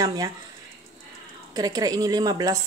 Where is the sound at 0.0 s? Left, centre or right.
Centre.